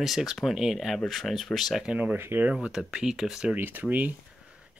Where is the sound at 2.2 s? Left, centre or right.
Right.